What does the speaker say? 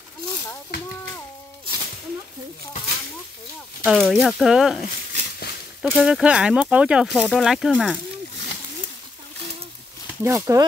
Giờ cỡ tôi khơi ai mất cố cho phô tôi lái cơ mà. Giờ cỡ.